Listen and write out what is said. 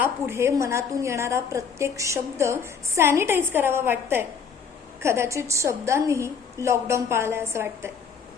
यापुढे मनातून येणारा प्रत्येक शब्द सॅनिटाईज करावा वाटतंय. कदाचित शब्दांनीही लॉकडाऊन पाळलाय असं वाटतंय.